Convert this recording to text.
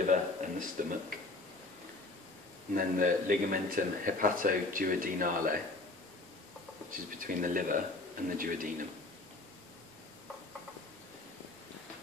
Liver and the stomach. And then the ligamentum hepatoduodenale, which is between the liver and the duodenum.